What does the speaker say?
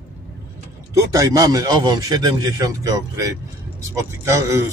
Tutaj mamy ową 70, o której